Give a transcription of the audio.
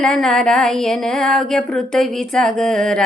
Narayan अवघ्या पृथ्वीचा गरा.